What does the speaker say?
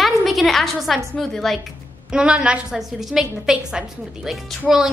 Maddie's making an actual slime smoothie, like, no, not an actual slime smoothie, she's making the fake slime smoothie, like twirling